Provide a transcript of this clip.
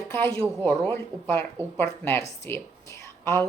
Яка його роль у партнерстві? Але